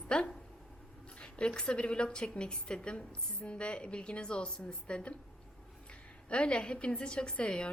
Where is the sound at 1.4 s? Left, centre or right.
Centre.